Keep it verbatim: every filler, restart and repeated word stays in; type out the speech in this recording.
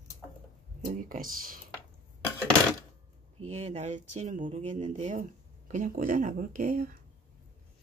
여기까지. 이게 날지는 모르겠는데요. 그냥 꽂아 놔 볼게요.